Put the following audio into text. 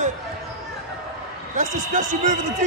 That's the special move of the